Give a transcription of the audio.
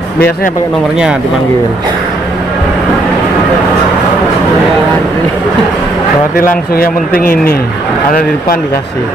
Biasanya pakai nomornya dipanggil. Berarti langsung yang penting ini ada di depan dikasih.